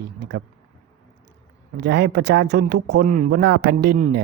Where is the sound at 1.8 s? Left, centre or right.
Right.